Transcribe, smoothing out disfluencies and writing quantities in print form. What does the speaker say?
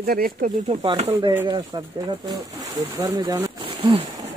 इधर एक तो दो पार्सल रहेगा, सब जगह तो एक बार में जाना।